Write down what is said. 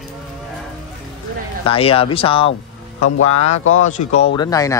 Tại biết sao không? Hôm qua có sư cô đến đây nè.